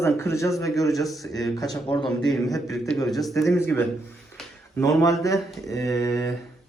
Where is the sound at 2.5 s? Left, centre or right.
Centre.